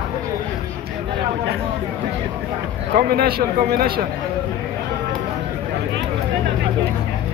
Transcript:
Combination, combination.